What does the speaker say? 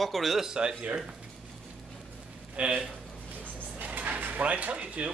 Walk over to this side here, and when I tell you to,